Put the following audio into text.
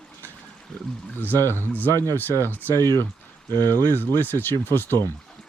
Зайнявся цією лисячим хвостом.